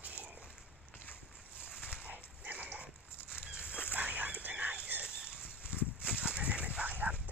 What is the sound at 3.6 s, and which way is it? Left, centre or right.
Dog, left.